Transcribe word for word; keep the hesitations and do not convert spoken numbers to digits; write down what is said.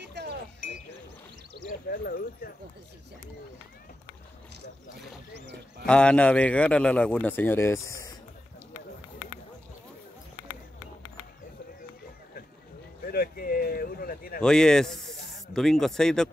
A navegar a la laguna, señores. Pero es que uno la tiene. Hoy es domingo seis de octubre.